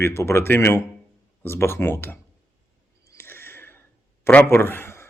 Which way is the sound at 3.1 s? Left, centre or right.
Left.